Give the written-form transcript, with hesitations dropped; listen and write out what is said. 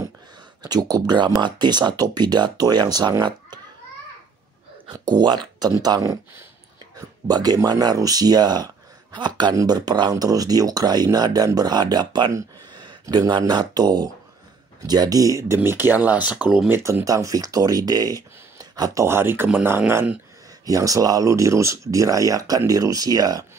Cukup dramatis atau pidato yang sangat kuat tentang bagaimana Rusia akan berperang terus di Ukraina dan berhadapan dengan NATO. Jadi demikianlah sekelumit tentang Victory Day atau hari kemenangan yang selalu dirayakan di Rusia.